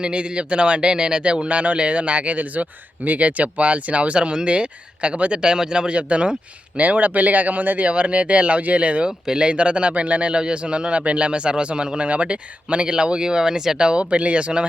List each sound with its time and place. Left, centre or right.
0.0 s a man's voice: right
5.4 s a man's voice: centre
6.0 s a man's voice: right